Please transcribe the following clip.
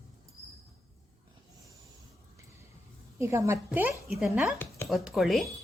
ಈಗ ಮತ್ತೆ ಇದನ್ನು ಒತ್ಕೊಳ್ಳಿ.